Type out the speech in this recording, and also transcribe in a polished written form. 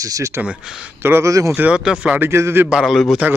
সিস্টেমে। তোরা যদি 25,000 টাকা ফ্ল্যাটে গিয়ে যদি বাড়া লইব থাকো।